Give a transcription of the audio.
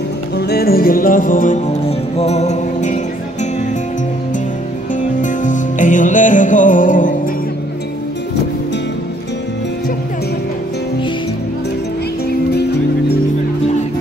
A little you love her when you let her go. And you let her go.